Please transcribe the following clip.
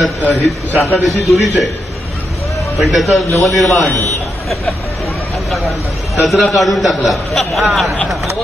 ही शाखा तशी जुनीच आहे, पण त्याचं नवनिर्माण, कचरा काढून टाकला.